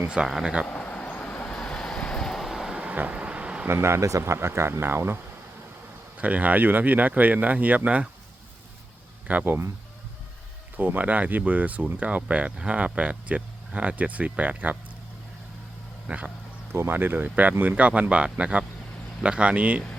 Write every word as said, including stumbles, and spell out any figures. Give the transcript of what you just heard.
องศานะครับ ครับ นานๆได้สัมผัสอากาศหนาวเนาะ ใครหาอยู่นะพี่นะเครนนะเฮียบนะ ครับผม โทรมาได้ที่เบอร์ ศูนย์ เก้า แปด ห้า แปด เจ็ด ห้า เจ็ด สี่ แปด ครับ นะครับ โทรมาได้เลย แปดหมื่นเก้าพัน บาทนะครับ ราคานี้